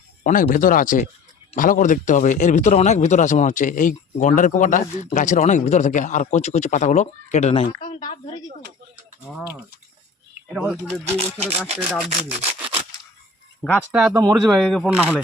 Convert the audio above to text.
অনেক ভেতরে আছে, ভালো করে দেখতে হবে। এর ভিতরে অনেক ভিতরে আছে মনে হচ্ছে। এই গন্ডারের পোকাটা গাছের অনেক ভিতরে থাকে আর কচি কচি পাতাগুলো কেটে নেয়। 2 বছরের গাছটা ডাব ধরবে। গাছটা একদম মরে যাবে এর উপর না হলে।